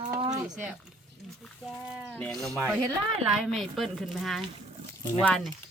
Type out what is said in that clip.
พอดีแซ่บ แหนงหน่อไม้ ข้อยเห็นหลายหลายแม่เปิ้นขึ้นไปหา วานนี่